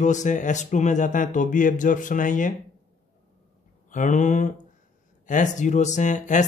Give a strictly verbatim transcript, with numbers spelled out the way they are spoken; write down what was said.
से S to में जाता है तो भी एब्जॉर्प्शन है ये। अणु एस जीरो से एस।